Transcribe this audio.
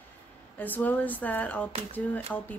As well as that, I'll be